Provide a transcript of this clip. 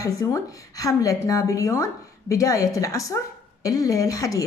الباحثون حملة نابليون بداية العصر الحديث.